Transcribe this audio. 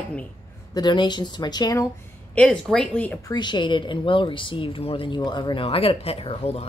Me. The donations to my channel. It is greatly appreciated and well received, more than you will ever know. I gotta pet her. Hold on.